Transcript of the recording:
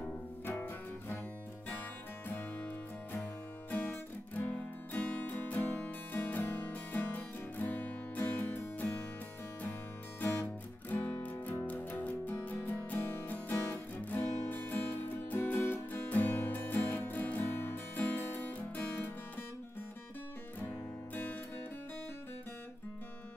(no speech)